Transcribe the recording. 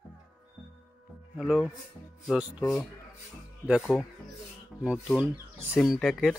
Hello দোস্ত, দেখো নতুন সিমটেকের।